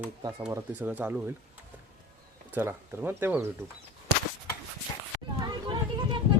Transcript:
एक तासाभरात ते सगळं चालू होईल. चला तर मग तेव्हा भेटू.